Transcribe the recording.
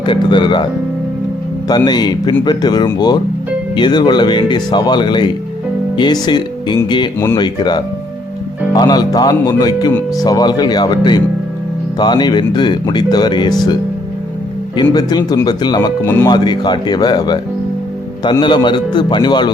கற்றுத்தருகிறார். தன்னை பின்பற்ற விரும்புவோர் எதிர்கொள்ள வேண்டிய சவால்களை இயேசு இங்கே முன்வைக்கிறார். ஆனால் தான் முன்வைக்கும் சவால்கள் யாவற்றையும் தானே வென்று முடித்தவர் இயேசு. இன்பத்திலும் துன்பத்திலும் நமக்கு முன்மாதிரி காட்டியவர் அவர். தன்னல மறுத்து பணிவாழ்வு.